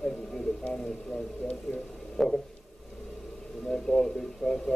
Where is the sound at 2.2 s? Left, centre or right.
Centre.